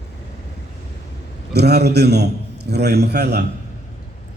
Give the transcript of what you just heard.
Дорога родино Героя Михайла.